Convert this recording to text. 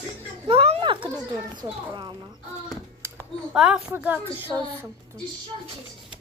No, I'm not gonna do the Flip-O-Rama. But I forgot to show you something.